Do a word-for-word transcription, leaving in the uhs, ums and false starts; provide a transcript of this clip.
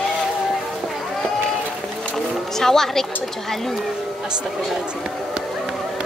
Sawah Rik, ojo halu. Astagfirullahaladzim.